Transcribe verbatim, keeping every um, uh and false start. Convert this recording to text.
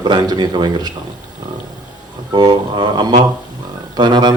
ആന്റണിയൊക്കെ ഭയങ്കര ഇഷ്ടമാണ്. അപ്പോൾ അമ്മ പതിനാറാം.